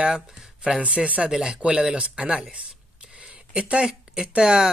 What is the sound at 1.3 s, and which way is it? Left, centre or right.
A man's voice, centre.